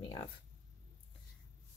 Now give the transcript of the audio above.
Me of.